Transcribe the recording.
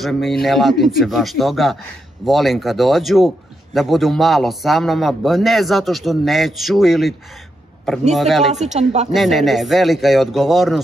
I ne latim se baš toga. Volim kad dođu, da budu malo sa mnom, a ne zato što neću ili Niste klasičan baka Ne, velika je odgovornost.